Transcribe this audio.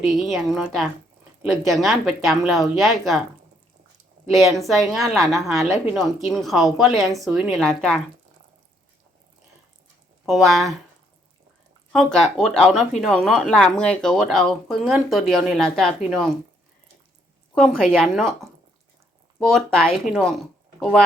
ดีอีหยังเนาะจ้ะเลิกจากงานประจำแล้วยายก็ แล่นใส่งานร้านอาหารแล้วพี่น้องกินข้าวพอแล่นสุยนี่ล่ะจ้ะ เพราะว่า เฮาก็อดเอาเนาะพี่น้องเนาะล้าเมื่อยก็อดเอาเพื่อเงินตัวเดียวนี่ล่ะจ้าพี่น้อง ความขยันเนาะ บ่อดตายพี่น้องเพราะว่า